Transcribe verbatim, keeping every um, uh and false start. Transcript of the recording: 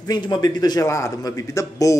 Vende uma bebida gelada, uma bebida boa.